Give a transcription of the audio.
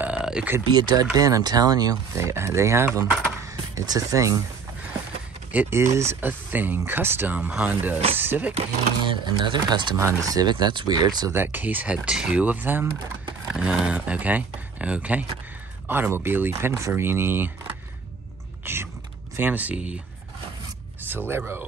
It could be a dud bin, I'm telling you. They have them. It's a thing. It is a thing. Custom Honda Civic and another custom Honda Civic. That's weird. So that case had two of them. Okay. Okay. Automobili, Pininfarina, Fantasy, Solero.